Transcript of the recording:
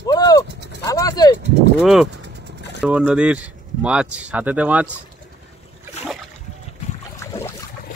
বড় ভালো আছে। ও নদীর মাছ, সাথেতে মাছ।